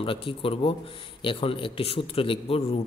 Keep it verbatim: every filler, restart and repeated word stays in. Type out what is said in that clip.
আমরা কি করব? এখন একটি সূত্র লিখব, রুট।